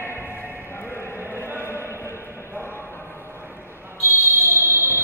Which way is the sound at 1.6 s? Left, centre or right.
Left.